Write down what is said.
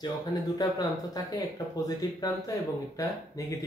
যে ওখানে দুটা প্রান্ত থাকে, একটা পজিটিভ প্রান্ত এবং একটা নেগেটিভ।